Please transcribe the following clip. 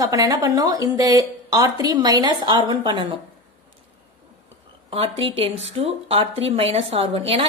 அப்ப நான் என்ன பண்ணோம்? இந்த R3 minus R1 பண்ணணும். R3 tends to R3 minus R1. ஏன்னா